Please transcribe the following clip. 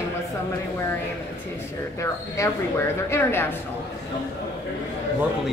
With somebody wearing a t-shirt. They're everywhere. They're international. Locally.